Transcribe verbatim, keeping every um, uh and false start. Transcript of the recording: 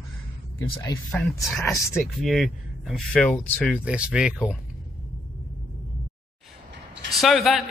Gives a fantastic view and feel to this vehicle. So that